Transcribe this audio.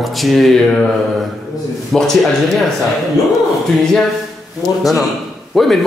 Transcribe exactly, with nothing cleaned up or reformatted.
Mortier, euh, mortier algérien, ça. Non. Tunisien. Mortier. Non, non. Oui, mais le